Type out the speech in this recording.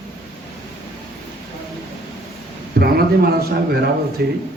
પ્રાણાજી મહારાજ સાહેબ વેરાવળથી.